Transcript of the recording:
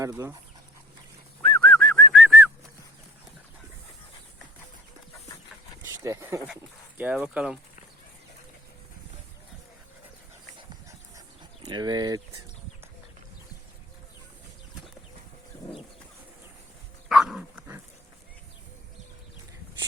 Nerede o? İşte. Gel bakalım. Evet.